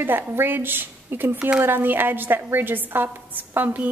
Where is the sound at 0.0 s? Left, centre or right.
Right.